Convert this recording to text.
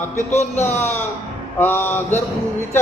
तिथून जर विचार.